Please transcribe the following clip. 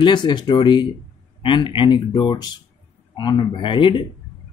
Stories and anecdotes on varied.